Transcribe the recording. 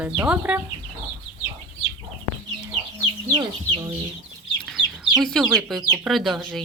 Добре. І освоюють. Усю випойку продовжуємо.